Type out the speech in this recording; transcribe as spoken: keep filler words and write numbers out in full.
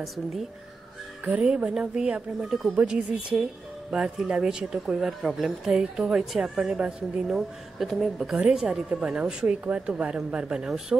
બાસુંદી ઘરે બનાવવી આપણા માટે ખૂબ જ ઇઝી છે. બહારથી લાવીએ છીએ તો કોઈ વાર પ્રોબ્લેમ થતો હોય છે આપણને બાસુંદીનો, તો તમે ઘરે જ આ રીતે બનાવશો એકવાર તો વારંવાર બનાવશો.